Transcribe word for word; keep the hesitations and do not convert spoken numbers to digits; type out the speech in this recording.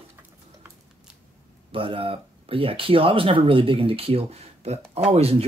But, uh, but yeah, Keel. I was never really big into Keel, but always enjoyed.